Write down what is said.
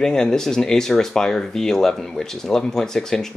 And this is an Acer Aspire V11, which is an 11.6-inch